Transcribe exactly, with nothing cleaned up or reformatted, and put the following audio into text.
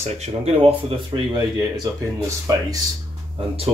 Section. I'm going to offer the three radiators up in the space and talk.